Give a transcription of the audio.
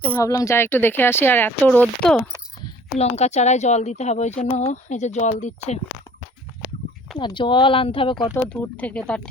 তো ভাবলাম যাই একটু দেখে আসি। আর এত রোদ তো, লঙ্কা চারায় জল দিতে হবে, ওই জন্য এই যে জল দিচ্ছে। আর জল আনতে হবে কত দূর থেকে, তার।